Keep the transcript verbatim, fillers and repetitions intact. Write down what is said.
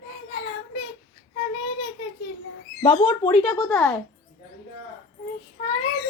বাবু, ওর পরিটা কোথায়? আমি সারা।